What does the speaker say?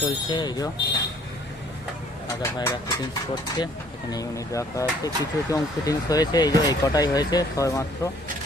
চলছে। এই যে দাদা ভাইরা ফিটিংস করছে, এখানে ইউনিট রাখা আছে। কিছু চোঙ ফিটিংস হয়েছে, এই যে এই কটাই হয়েছে সবে মাত্র।